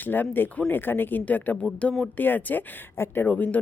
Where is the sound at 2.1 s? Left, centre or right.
Left.